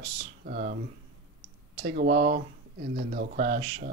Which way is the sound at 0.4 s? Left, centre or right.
Right.